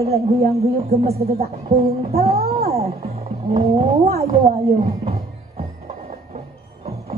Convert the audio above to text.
Lek guyang-guyu gemes betul tak buntel. Oh, ayo ayo.